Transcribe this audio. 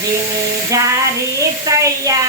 જારી તૈયાર.